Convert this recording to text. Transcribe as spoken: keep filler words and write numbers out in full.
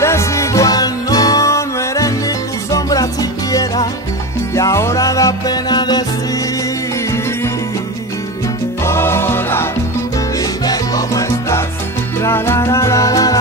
Eres igual, no, no eres ni tu sombra siquiera, y ahora da pena decir: Hola, dime cómo estás. La, la, la, la, la.